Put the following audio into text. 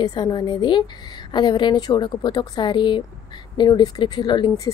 చేశాను అనేది. అది ఎవరైనా చూడకపోతే ఒకసారి నేను డిస్క్రిప్షన్లో లింక్స్.